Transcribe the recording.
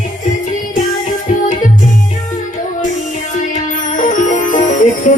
રાજપૂત પેલા દોડી આયા. 100.